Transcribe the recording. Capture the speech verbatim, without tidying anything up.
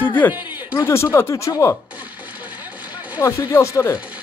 Офигеть! Иди сюда, ты чего? Офигел, что ли?